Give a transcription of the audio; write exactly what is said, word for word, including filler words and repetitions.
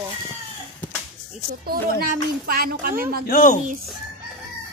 Ituturo namin paano kami maglinis.